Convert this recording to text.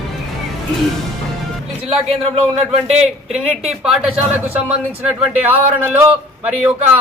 జిల్లా కేంద్రంలో ఉన్నటువంటి ట్రినిటీ పాఠశాలకు సంబంధించినటువంటి ఆవరణలో మరి ఒక